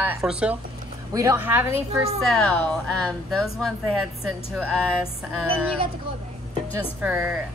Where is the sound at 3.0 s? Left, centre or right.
Centre.